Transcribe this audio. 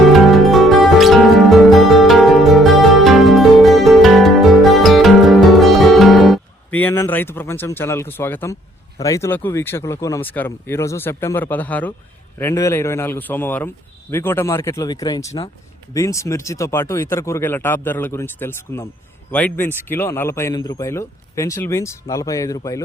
PNN రైతు ప్రపంచం ఛానల్కు స్వాగతం. రైతులకు, వీక్షకులకు నమస్కారం. ఈరోజు సెప్టెంబర్ 16, 2024 సోమవారం. వికోట మార్కెట్లో విక్రయించిన బీన్స్, మిర్చితో పాటు ఇతర కూరగాయల టాప్ ధరల గురించి తెలుసుకుందాం. White beans kilo 48 రూపాయలు, పెన్సిల్ బీన్స్ 45 రూపాయలు.